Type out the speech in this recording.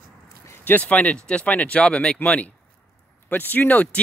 Just find a job and make money. But you know